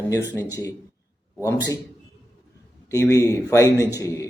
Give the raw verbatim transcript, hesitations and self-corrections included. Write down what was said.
News నుంచి Vamsi, TV five నుంచి.